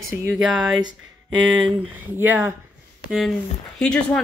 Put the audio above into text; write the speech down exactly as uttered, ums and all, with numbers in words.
To you guys, and yeah, and he just wants.